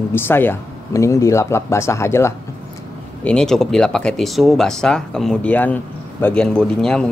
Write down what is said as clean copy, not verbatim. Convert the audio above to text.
Bisa ya, mending dilap-lap basah aja lah. Ini cukup dilap pakai tisu basah, kemudian bagian bodinya.